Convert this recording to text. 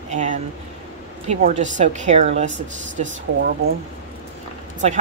And people are just so careless. It's just horrible. It's like,